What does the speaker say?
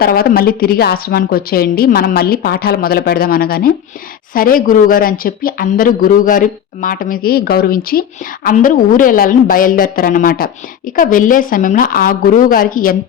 తర్వాత మళ్ళీ తిరిగి ఆశ్రమానికి వచ్చేయండి, మనం మళ్ళీ పాఠాలు మొదలు పెడదాం అనగానే సరే గురువుగారు అని చెప్పి అందరూ గురువుగారి మాట మీద గౌరవించి అందరూ ఊరు వెళ్ళాలని బయలుదేరతారనమాట. ఇక వెళ్ళే సమయంలో ఆ గురువు గారికి ఎంత